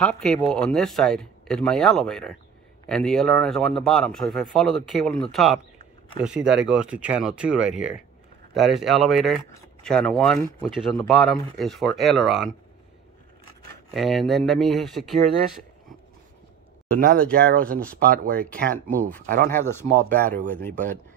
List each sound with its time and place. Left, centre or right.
0.0 s speech: centre
13.9 s speech: centre
16.9 s speech: right
18.4 s speech: centre
19.2 s speech: right
19.5 s speech: centre
20.7 s speech: right